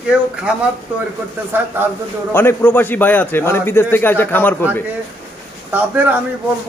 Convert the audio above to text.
কেউ খামার তৈরি করতে চায় তার জন্য অনেক প্রবাসী ভাই আছে, মানে বিদেশ থেকে এসে খামার করবে, তাদের আমি বলবো।